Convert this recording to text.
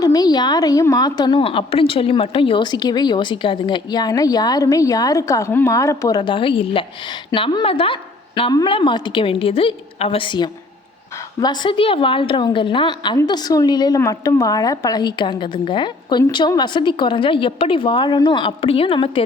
யாருமே யாரையும் மாற்றணும் அப்படின்னு சொல்லி மட்டும் யோசிக்கவே யோசிக்காதுங்க. ஏன்னா யாருமே யாருக்காகவும் மாற போகிறதாக இல்லை. நம்ம தான் நம்மளை மாற்றிக்க வேண்டியது அவசியம். வசதியாக வாழ்கிறவங்கெல்லாம் அந்த சூழ்நிலையில் மட்டும் வாழ பழகிக்காங்கதுங்க. கொஞ்சம் வசதி குறைஞ்சா எப்படி வாழணும் அப்படியும் நம்ம.